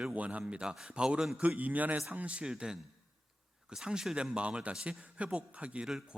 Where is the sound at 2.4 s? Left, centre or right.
Centre.